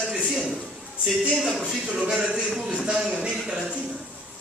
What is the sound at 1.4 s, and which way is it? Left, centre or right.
A man's voice, centre.